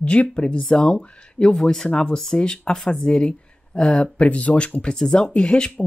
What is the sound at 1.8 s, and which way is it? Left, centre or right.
Speech, left.